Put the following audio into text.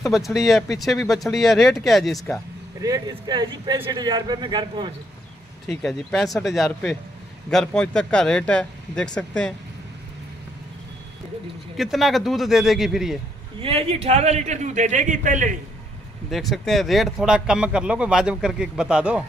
तो बछड़ी है, पीछे भी बछड़ी है। रेट क्या है जी इसका? रेट इसका है जी 65,000 रुपये में घर पहुँच। ठीक है जी, 65,000 रुपये घर पहुँच तक का रेट है, देख सकते हैं। कितना का दूध दे देगी फिर ये? ये जी 18 लीटर दूध दे देगी पहले ही। देख सकते हैं। रेट थोड़ा कम कर लो, कोई वाजिब करके बता दो।